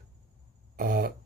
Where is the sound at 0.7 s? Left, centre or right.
Right.